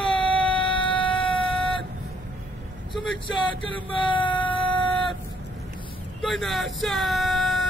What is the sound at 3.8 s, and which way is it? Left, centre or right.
Child singing, left.